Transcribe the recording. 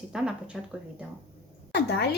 Та на початку відео. А далі.